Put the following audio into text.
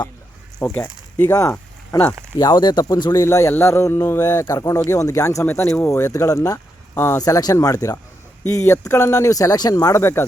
Okay, ಈಗ ಅಣ್ಣ, ಯಾವುದೇ ತಪ್ಪಿನ ಸುಳಿ ಇಲ್ಲ, ಎಲ್ಲರನ್ನೂ ಕರ್ಕೊಂಡೋಗಿ ಒಂದು ಗ್ಯಾಂಗ್ ಸಮೇತ ನೀವು ಎತ್ತುಗಳನ್ನು ಸೆಲೆಕ್ಷನ್ ಮಾಡ್ತೀರಾ. ಈ ಎತ್ತುಗಳನ್ನು ನೀವು ಸೆಲೆಕ್ಷನ್ ಮಾಡಬೇಕಾದ್ರೆ.